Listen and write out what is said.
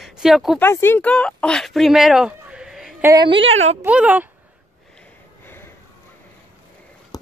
Si ocupa 5 o el primero. El Emilio no pudo.